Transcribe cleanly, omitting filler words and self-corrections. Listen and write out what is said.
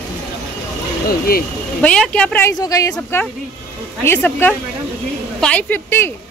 ये भैया क्या प्राइस होगा ये सबका? ये सबका 550।